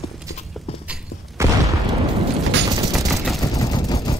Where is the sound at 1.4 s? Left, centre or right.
Centre.